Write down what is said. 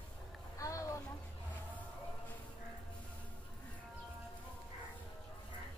आवा बोला।